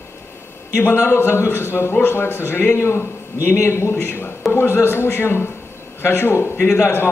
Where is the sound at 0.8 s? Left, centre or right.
Left.